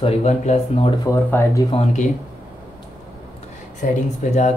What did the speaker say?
OnePlus Nord 4 5G phone की settings पे।